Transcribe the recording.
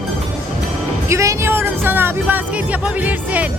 Güveniyorum sana, bir basket yapabilirsin.